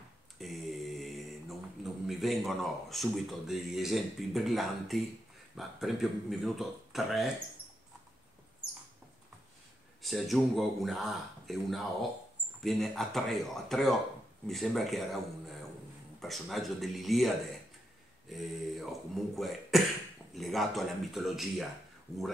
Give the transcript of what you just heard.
E non mi vengono subito degli esempi brillanti, ma per esempio mi è venuto 3, se aggiungo una A e una O viene Atreo. Atreo mi sembra che era un personaggio dell'Iliade o comunque legato alla mitologia, un